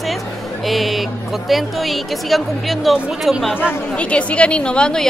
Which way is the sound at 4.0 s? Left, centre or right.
Centre.